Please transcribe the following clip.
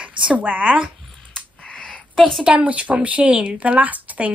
To wear. This again was from Shein, the last thing.